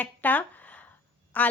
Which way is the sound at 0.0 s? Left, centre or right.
Left.